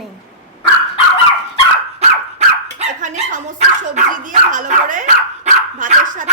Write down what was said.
এখানে সমস্ত সবজি দিয়ে ভালো করে ভাতের সাথে।